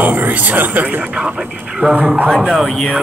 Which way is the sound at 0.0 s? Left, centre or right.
Right.